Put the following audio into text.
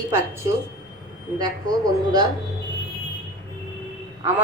পাচ্ছ। দেখো বন্ধুরা, আমার।